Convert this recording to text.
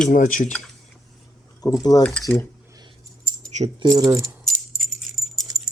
Значить, в комплекті 4.